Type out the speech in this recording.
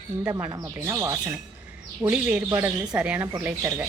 இந்த மனம் அப்படின்னா வாசனை. ஒளி வேறுபாடு வந்து சரியான பொருளை தருக.